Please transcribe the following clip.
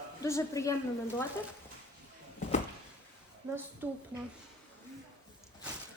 Дуже приємно на дотик. Наступна.